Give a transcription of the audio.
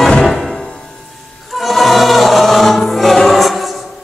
Comfort.